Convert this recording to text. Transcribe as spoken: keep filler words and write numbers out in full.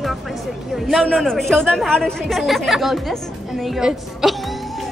Off my circulation. No, no, no. Show them how to shake someone's hand. Go like this, and then you go. It's.